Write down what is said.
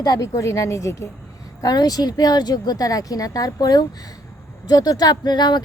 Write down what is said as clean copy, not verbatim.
দাবি করি না নিজেকে, কারণ আমি শিল্পী হওয়ার যোগ্যতা রাখি না। তারপরেও যতটা আপনারা আমাকে।